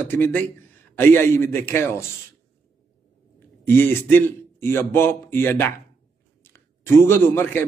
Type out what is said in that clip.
Timiday ayaa yimiday chaos iyo isdil iyo boob iyo dhac. Tuugadu markay.